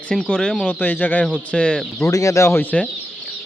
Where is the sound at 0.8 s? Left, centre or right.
Left.